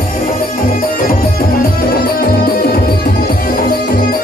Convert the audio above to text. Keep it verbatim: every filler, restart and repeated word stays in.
(no speech)